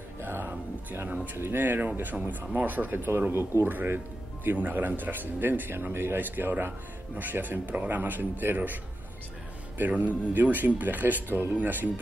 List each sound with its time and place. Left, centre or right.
0.2 s speech: right
9.8 s speech: right